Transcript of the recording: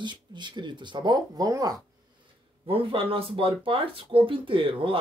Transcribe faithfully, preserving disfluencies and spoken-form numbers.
Descritas, tá bom? Vamos lá. Vamos para o nosso body parts, corpo inteiro. Vamos lá.